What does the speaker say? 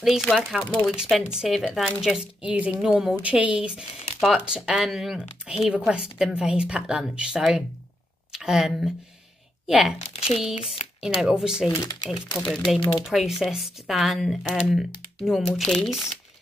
These work out more expensive than just using normal cheese, but he requested them for his packed lunch. So, yeah, cheese, you know, obviously it's probably more processed than normal cheese.